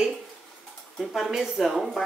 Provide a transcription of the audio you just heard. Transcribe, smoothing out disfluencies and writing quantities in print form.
Um parmesão.